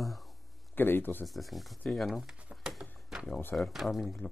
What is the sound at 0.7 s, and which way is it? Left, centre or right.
Speech, left.